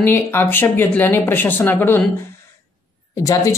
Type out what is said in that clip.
आक्षेप घेतल्याने प्रशासनाकडून जातीचे.